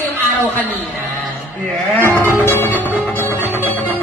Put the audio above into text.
Yung araw kanina. Yeah.